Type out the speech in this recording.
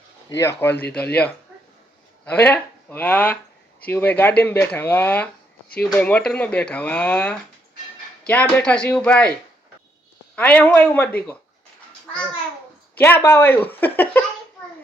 લ્યો, ખોલ દીધો, લ્યો. હવે વાહ, શિવભાઈ ગાડીમાં બેઠા, વાહ. શિવભાઈ મોટરમાં બેઠા, વાહ. ક્યાં બેઠા શિવભાઈ? અહીંયા હું આવ્યું મારો દીકો? ક્યાં બાવ આવ્યું?